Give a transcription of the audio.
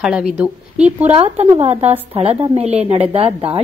ಸ್ಥಳವಿದು. ಈ ಪುರಾತನವಾದ ಸ್ಥಳದ ಮೇಲೆ ನಡೆದ ದಾಳಿ.